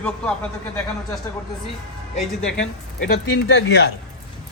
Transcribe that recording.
বিভক্ত, আপনাদেরকে দেখানোর চেষ্টা করতেছি। এই যে দেখেন, এটা তিনটা গিয়ার।